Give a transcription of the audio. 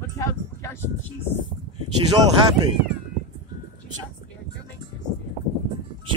Look how she's She's all happy. She's not scared. You're making her scared.